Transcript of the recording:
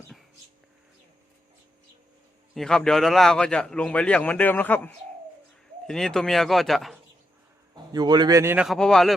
นี่ครับเดี๋ยวดอลล่าร์ก็จะลงไปเรียกเหมือนเดิมนะครับ ทีนี้ตัวเมียก็จะ อยู่บริเวณนี้นะครับ เพราะว่าเริ่ม